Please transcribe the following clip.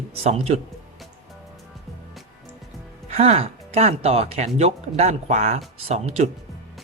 2 จุด 5. ก้านต่อแขนยกด้านขวา 2 จุด